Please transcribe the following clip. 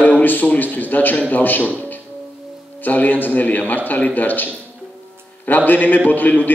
გარეული სულისთვის და ჩვენ დავშორდით. ძალიან ძნელია მართალი დარჩე. რამდენიმე ბოთლი ლუდი.